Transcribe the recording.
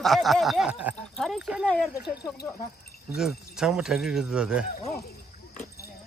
ག་རེ་མཆོད་ན་ཡོད་དེ་མཆོད་ཆོག་ཆོག་ད། ཁོ་ཚོ་ཚང་མ་གྲ་སྒྲིག་རེད་འདུག་ད་དེ།